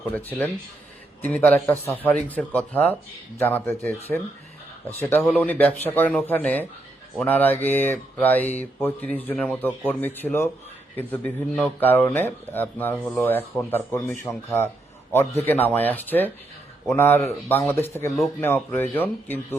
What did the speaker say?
করেছিলেন। তিনি তার একটা সাফারিংসের কথা জানাতে চেয়েছেন। সেটা হলো, উনি ব্যবসা করেন ওখানে, ওনার আগে প্রায় 35 জনের মতো কর্মী ছিল, কিন্তু বিভিন্ন কারণে আপনার হলো এখন তার কর্মী সংখ্যা অর্ধেকে নামায় আসছে। ওনার বাংলাদেশ থেকে লোক নেওয়া প্রয়োজন, কিন্তু।